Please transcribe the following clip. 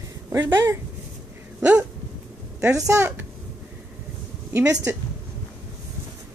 Where's Bear? Look, there's a sock. You missed it.